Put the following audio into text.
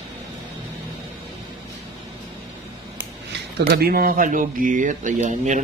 Kagabi mga kalugit, ayan, meron.